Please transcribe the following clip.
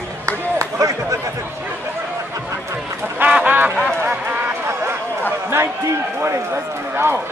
1920s, let's get it on.